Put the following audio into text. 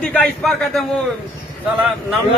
का इस पार कहते हैं वो साला नाम।